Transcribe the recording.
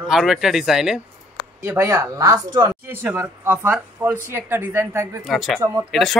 আরো একটা ডিজাইনে। এ ভাইয়া লাস্ট ওয়ান, শেষ এবার অফার, কলসি একটা ডিজাইন থাকবে, খুব চমৎকার। এটা।